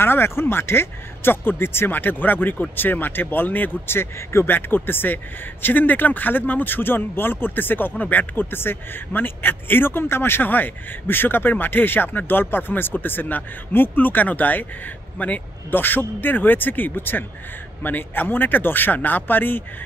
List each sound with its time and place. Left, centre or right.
0.0 s a man's voice: left